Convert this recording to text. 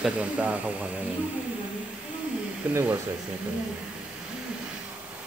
까지만 딱 하고 가면은 1호 공간이 새로 모여드는 끝내고 갈 수가 있으니까요. 유일한 가게이기도 합니다.